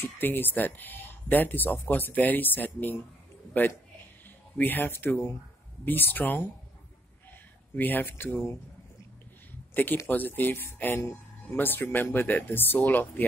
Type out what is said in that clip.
Should think is that that is of course very saddening, but we have to be strong. We have to take it positive and must remember that the soul of the